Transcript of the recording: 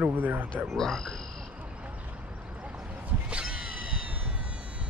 Over there at that rock.